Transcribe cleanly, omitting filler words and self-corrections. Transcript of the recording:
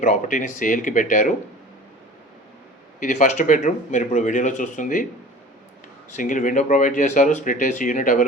ప్రాపర్టీని సేల్కి పెట్టారు. ఇది ఫస్ట్ బెడ్రూమ్, మీరు ఇప్పుడు వీడియోలో చూస్తుంది. Single window provide చేశారు. Split AC unit.